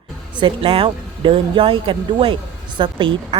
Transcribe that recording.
เสร็จแล้วเดินย่อยกันด้วย street.